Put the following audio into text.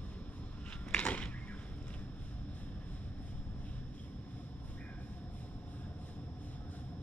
(no speech)